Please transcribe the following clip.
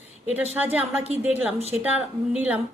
এটার সাহায্যে আমরা কি দেখলাম সেটা নিলাম।